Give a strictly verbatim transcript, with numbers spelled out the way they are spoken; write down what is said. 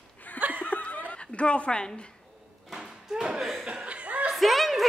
Girlfriend. Damn it. Sing,